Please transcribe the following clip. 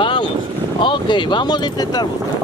Vamos, ok, vamos a intentar buscar.